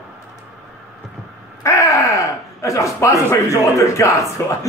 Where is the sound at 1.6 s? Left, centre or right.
Left.